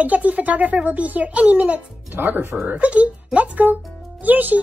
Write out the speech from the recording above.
The Getty photographer will be here any minute. Photographer? Quickly, let's go. Here she